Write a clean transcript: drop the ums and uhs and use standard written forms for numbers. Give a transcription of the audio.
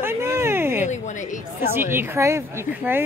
I know. Really want to eat salad. Because you crave.